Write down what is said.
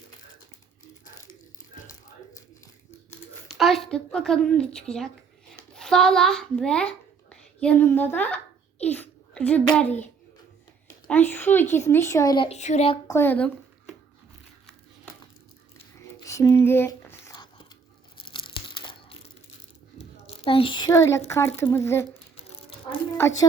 Açtık, bakalım ne çıkacak. Salah ve yanında da Ribery. Ben şu ikisini şöyle şuraya koyalım. Şimdi ben şöyle kartımızı açalım.